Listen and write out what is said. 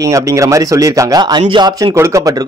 அப்படிங்கிற மாதிரி சொல்லியிருக்காங்க. 5 ஆப்ஷன் கொடுக்கப்பட்டிருக்கும்.